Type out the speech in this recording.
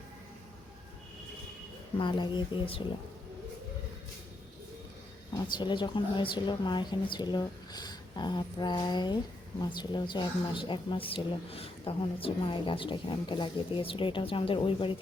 মা লাগিয়ে দিয়েছিল। আমার ছেলে যখন হয়েছিল মা এখানে ছিল, প্রায় মা ছিল হচ্ছে এক মাস ছিল। তখন হচ্ছে মা এই গাছটা এখানে আমাকে লাগিয়ে দিয়েছিলো। এটা হচ্ছে আমাদের ওই বাড়ি।